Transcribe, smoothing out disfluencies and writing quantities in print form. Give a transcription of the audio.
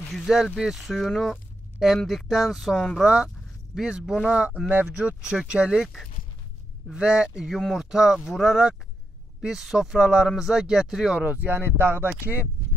Güzel bir suyunu emdikten sonra biz buna mevcut çökelik ve yumurta vurarak biz sofralarımıza getiriyoruz. Yani dağdaki.